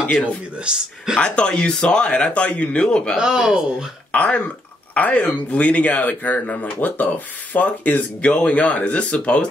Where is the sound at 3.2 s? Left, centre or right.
Centre.